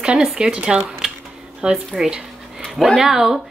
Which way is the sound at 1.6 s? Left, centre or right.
Centre.